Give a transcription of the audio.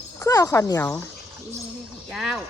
คือเอาข้าวเหนียว เจ้า